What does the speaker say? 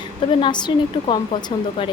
তবে নাসরিন একটু কম পছন্দ করে।